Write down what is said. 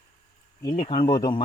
ಇಲ್ಲಿ ಕಾಣ್ಬೋದು.